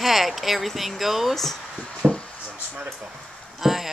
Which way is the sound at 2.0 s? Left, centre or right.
Right.